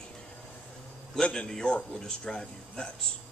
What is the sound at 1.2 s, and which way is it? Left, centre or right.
A man's voice, centre.